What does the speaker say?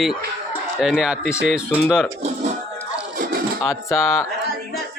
याने अतिशय सुंदर आजचा.